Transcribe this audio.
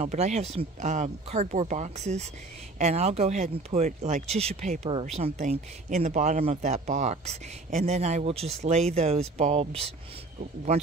But I have some cardboard boxes, and I'll go ahead and put like tissue paper or something in the bottom of that box, and then I will just lay those bulbs once.